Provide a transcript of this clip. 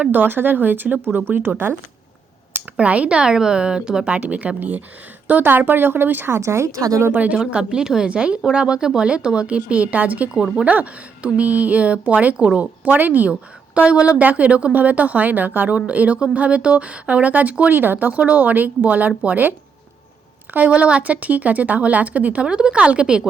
10,000 হয়েছিল পুরোপুরি total bride আর তোমার পার্টি মেকআপ নিয়ে। তো তারপরে যখন আমি সাজাই, সাজানোর পরে যখন কমপ্লিট হয়ে যায়, ওরা আমাকে বলে তোমাকে পেটা আজকে করবো না, তুমি পরে করো, পরে নিও। তো আমি বললাম দেখো এরকমভাবে তো হয় না, কারণ এরকমভাবে তো আমরা কাজ করি না। তখনও অনেক বলার পরে আমি বললাম আচ্ছা ঠিক আছে, তাহলে আজকে দিতে হবে না, তুমি কালকে পে।